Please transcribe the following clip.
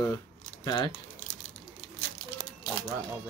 Pack. All right, all right.